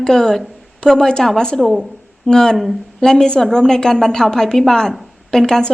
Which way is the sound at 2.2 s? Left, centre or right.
Centre.